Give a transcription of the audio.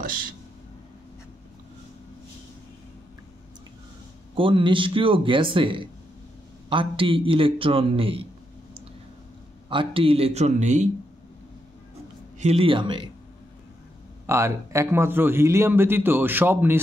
কোন নিষ্ক্রিয় গ্যাসে 8টি ইলেকট্রন নেই? 8টি ইলেকট্রন নেই হিলিয়ামে। আর একমাত্র হিলিয়াম ব্যতীত সব।